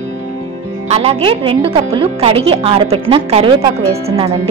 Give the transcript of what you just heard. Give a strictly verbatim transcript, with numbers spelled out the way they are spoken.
అలాగే రెండు కప్పులు కడిగి ఆరబెట్టిన కరివేపాకు వేస్తున్నానండి.